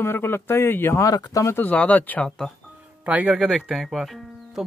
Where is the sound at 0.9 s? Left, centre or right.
Left.